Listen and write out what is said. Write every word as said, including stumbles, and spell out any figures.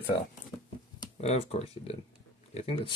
Fell. Of course it did. I think that's